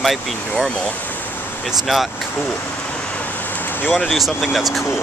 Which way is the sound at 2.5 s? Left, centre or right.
Left.